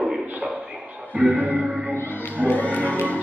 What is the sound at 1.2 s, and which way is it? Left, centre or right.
Music, right.